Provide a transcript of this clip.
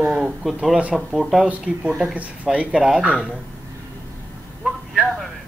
को थोड़ा सा पोटा, उसकी पोटा की सफाई करा दें ना। वो तो किया है मैंने।